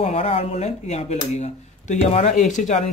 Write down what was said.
हमारा armhole length यहाँ पे लगेगा। तो ये हमारा 1 से 4 इंच।